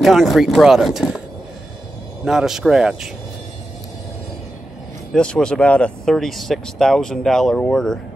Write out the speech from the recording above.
Concrete product, not a scratch. This was about a $36,000 order.